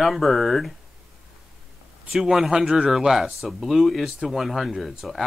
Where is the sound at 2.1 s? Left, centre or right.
Centre.